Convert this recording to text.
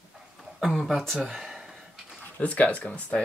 I'm about to... This guy's gonna stay